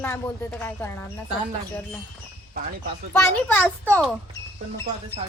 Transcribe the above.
नाही बोलतोय तर काय करणार ना? तहान लागली. सप्तेश्वरला. पाणी पासतो. पाणी पाजतो. पण नको आता.